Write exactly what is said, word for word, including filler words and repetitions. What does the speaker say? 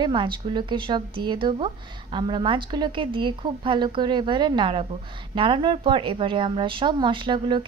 মাছগুলোকে সব দিয়ে দেবো। আমরা মাছগুলোকে দিয়ে খুব ভালো করে এবারে নাড়াবো। নাড়ানোর পর এবারে আমরা সব মশলাগুলোকে।